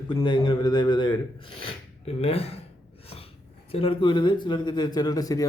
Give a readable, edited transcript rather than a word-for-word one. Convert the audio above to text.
പിന്നെ ഇങ്ങനെ വലുതായി വലുതായി വരും. പിന്നെ ചിലർക്ക് വലുത്, ചിലർക്ക് ചിലരുടെ ശരിയാ.